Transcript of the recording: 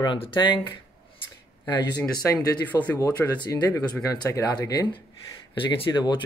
Around the tank, using the same dirty, filthy water that's in there, because we're going to take it out again. As you can see, the water